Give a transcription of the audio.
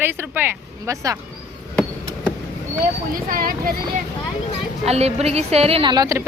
40 ರೂಪಾಯಿ ಬಸ್ಸ. ಅಲ್ಲಿ ಇಬ್ಬರಿಗೆ ಸೇರಿ 40 ರೂಪಾಯಿ.